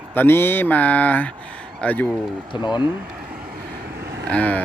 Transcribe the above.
ตอนนี้มา อยู่ถนน